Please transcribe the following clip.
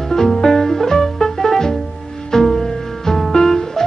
(no speech)